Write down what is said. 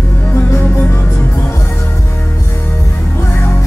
Well, but not too much.